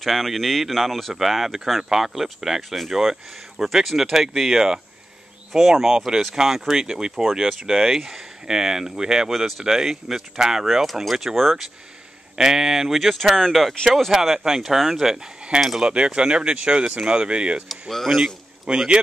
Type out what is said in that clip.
Channel you need to not only survive the current apocalypse, but actually enjoy it. We're fixing to take the form off of this concrete that we poured yesterday, and we have with us today Mr. Tyrell from WitcherWorks. And we just turned, show us how that thing turns, that handle up there, because I never did show this in my other videos. Well, when you get